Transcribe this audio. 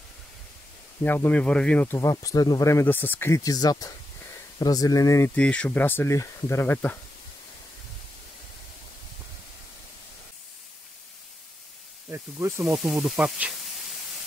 Явно ми върви на това последно време да са скрити зад раззеленените и шубрясали дървета. Ето го и самото водопадче.